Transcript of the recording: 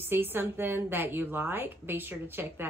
See something that you like, be sure to check that.